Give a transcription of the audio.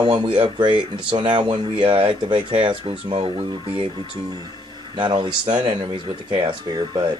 When we upgrade, so now when we activate Chaos Boost mode, we will be able to not only stun enemies with the Chaosphere, but